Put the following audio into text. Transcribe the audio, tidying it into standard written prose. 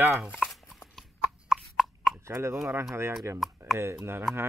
Ajo. Echarle dos naranjas de agria más. Naranja.